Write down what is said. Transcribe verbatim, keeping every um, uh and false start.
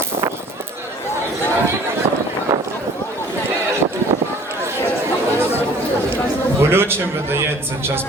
Болючим видається час.